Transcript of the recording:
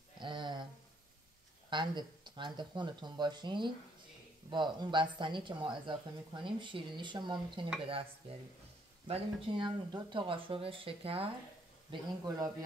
قند خونتون باشین، با اون بستنی که ما اضافه می‌کنیم شیرینیشو ما می‌تونیم به دست بیاریم. ولی می‌تونیم 2 تا قاشق شکر به این گلابی.